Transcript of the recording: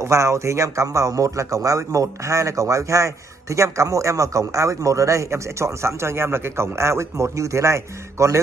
Vào thì anh em cắm vào một là cổng AUX1, hai là cổng AUX2. Thì anh em cắm hộ em vào cổng AUX1 ở đây, em sẽ chọn sẵn cho anh em là cái cổng AUX1 như thế này. Còn nếu